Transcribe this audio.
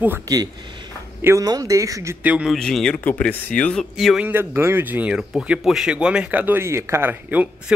Por quê? Eu não deixo de ter o meu dinheiro que eu preciso e eu ainda ganho dinheiro. Porque, pô, chegou a mercadoria. Cara, se